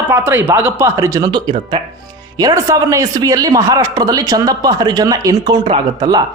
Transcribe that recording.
ಪಾತ್ರ ಈ ಬಾಗಪ್ಪ ಹರಿಜನದ್ದು ಇರುತ್ತೆ. 2000ನೇ ಇಸ್ವಿಯಲ್ಲಿ ಮಹಾರಾಷ್ಟ್ರದಲ್ಲಿ ಚಂದಪ್ಪ ಹರಿಜನ್ನ ಎನ್ಕೌಂಟರ್ ಆಗುತ್ತಲ್ಲ,